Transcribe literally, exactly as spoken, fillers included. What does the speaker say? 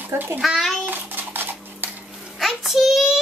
Cooking. I. Auntie.